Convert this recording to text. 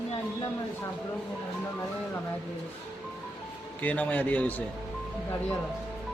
আমি আইছিলাম সাপুরের গাড়ি লাগাই দিয়ে গেছে। কে নামাইয়া দিয়ে গেছে? গাড়িওয়ালা।